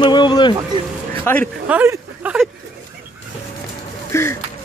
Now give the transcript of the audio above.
Way over there. Hide, hide, hide.